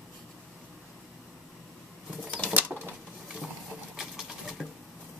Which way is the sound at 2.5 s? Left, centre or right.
Right.